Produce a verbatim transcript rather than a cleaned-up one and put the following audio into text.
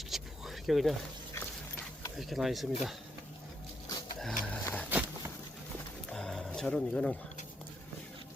이렇게 그냥 이렇게 나 있습니다. 아, 아, 저는 이거는.